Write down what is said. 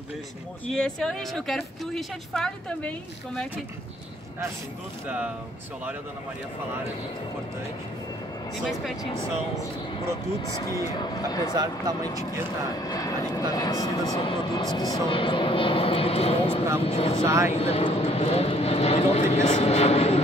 E esse é o Richard. Eu quero que o Richard fale também como é que... Sem dúvida, o que o seu Lauro e a Dona Maria falaram é muito importante. Bem mais pertinho. São produtos que, apesar de estar uma etiqueta ali que está vencida, são produtos que são muito bons para utilizar ainda, é produto bom. E não teria sentido.